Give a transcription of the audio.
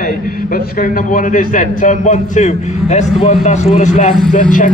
But screen number one it is then. Turn 1, 2. That's the one, that's all that's left. Check.